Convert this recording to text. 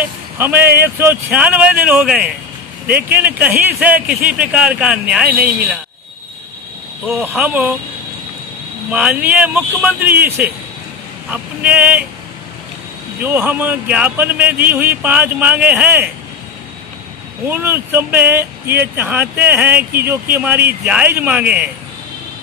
हमें 196 दिन हो गए हैं, लेकिन कहीं से किसी प्रकार का न्याय नहीं मिला। तो हम माननीय मुख्यमंत्री जी से अपने जो हम ज्ञापन में दी हुई 5 मांगे हैं, उन सब में ये चाहते हैं कि जो कि हमारी जायज मांगे हैं।